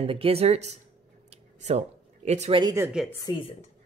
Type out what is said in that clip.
And the gizzards. So it's ready to get seasoned.